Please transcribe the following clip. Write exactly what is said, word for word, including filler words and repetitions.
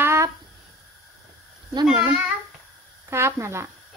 บ นั่นหมูมัน ครับนั่นล่ะ